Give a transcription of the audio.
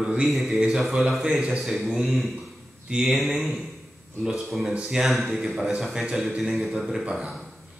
Dije que esa fue la fecha según tienen los comerciantes, que para esa fecha ellos tienen que estar preparados.